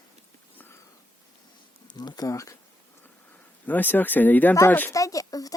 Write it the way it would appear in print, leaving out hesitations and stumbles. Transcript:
Ну так. Ну все, Ксенія, йдемо далі. Папа, кстати, в